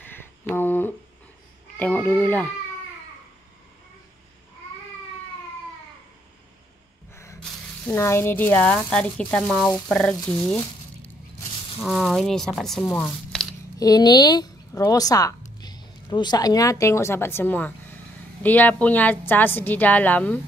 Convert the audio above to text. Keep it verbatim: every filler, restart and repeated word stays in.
Mau tengok dulu lah. Nah, ini dia. Tadi kita mau pergi. Oh, ini sahabat semua. Ini rosak. Rusaknya tengok sahabat semua. Dia punya cas di dalam.